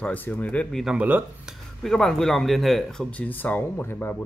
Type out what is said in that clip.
Thoại Xiaomi Redmi 5 Plus. Quý các bạn vui lòng liên hệ 096 123.